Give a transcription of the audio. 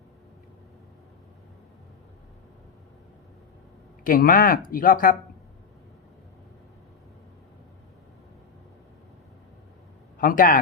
เก่งมาก อีกรอบครับ พร้อมกัน